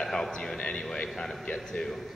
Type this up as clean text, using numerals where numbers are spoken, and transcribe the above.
Helped you in any way kind of get to?